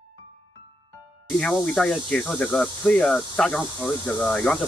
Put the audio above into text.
今天我为大家介绍这个紫叶炸浆草的这个养殖。